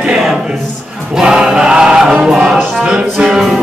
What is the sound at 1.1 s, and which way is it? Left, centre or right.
Choir, centre.